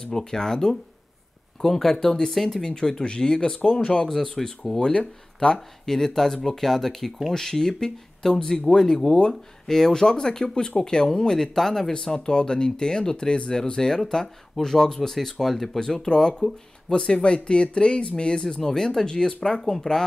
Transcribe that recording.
Desbloqueado, com um cartão de 128 GB, com jogos à sua escolha, tá? Ele está desbloqueado aqui com o chip, então desligou e ligou. Os jogos aqui eu pus qualquer um, ele tá na versão atual da Nintendo 3.0.0, tá? Os jogos você escolhe, depois eu troco. Você vai ter 3 meses, 90 dias para comprar.